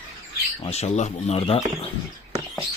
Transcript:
Maşallah bunlar da.